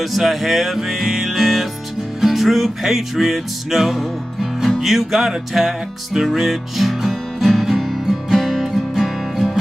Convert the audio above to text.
It's a heavy lift. True patriots know you gotta tax the rich.